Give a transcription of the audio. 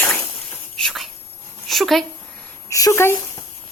Szukaj, szukaj, szukaj.